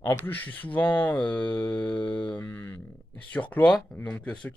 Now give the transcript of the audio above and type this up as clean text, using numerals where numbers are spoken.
En plus, je suis souvent sur Cloix, donc ceux